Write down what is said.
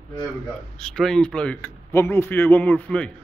There we go. Strange bloke. One rule for you, one rule for me.